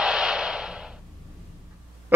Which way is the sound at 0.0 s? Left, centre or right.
Centre.